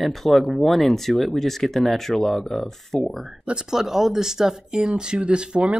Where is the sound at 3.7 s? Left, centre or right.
Centre.